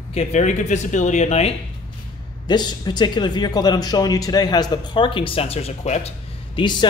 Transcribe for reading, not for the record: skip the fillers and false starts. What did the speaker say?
Get very good visibility at night. This particular vehicle that I'm showing you today has the parking sensors equipped. These